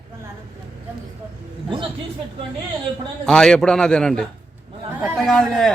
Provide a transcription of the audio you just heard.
ముందు తీసి పెట్టుకోండి, ఎప్పుడైనా. ఎప్పుడన్నా తినండి.